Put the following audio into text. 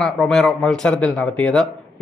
Romero മത്സരത്തിൽ നടത്തിയത്.